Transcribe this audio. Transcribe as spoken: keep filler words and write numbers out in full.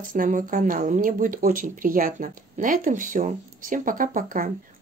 На мой канал. Мне будет очень приятно. На этом все. Всем пока-пока.